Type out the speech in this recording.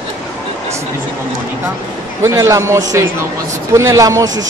Și te jucăm bonica. Spune la moșul, spune la moșul.